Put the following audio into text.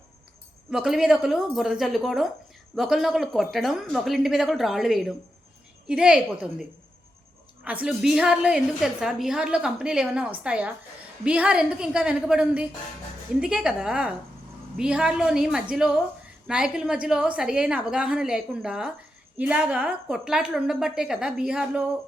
ఒకరి మీద ఒకరు బురద చల్లుకోవడం, ఒకరినొకరు కొట్టడం, ఒకరింటి మీద ఒకరు రాళ్ళు వేయడం, ఇదే అయిపోతుంది. అసలు బీహార్లో ఎందుకు తెలుసా? బీహార్లో కంపెనీలు ఏమైనా వస్తాయా? బీహార్ ఎందుకు ఇంకా వెనకబడి ఉంది? ఇందుకే కదా బీహార్లోని మధ్యలో నాయకుల మధ్యలో సరి అయిన అవగాహన లేకుండా ఇలాగా కొట్లాట్లు ఉండబట్టే కదా బీహార్లో.